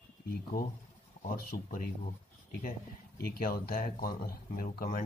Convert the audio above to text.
Ego और super ego, ठीक है। ये क्या होता है, मेरे को कमेंट।